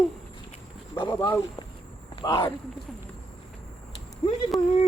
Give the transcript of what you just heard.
বাবা বাউ বাঘ।